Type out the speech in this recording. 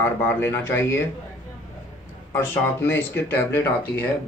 बार लेना चाहिए। और साथ में इसके टैबलेट आती है।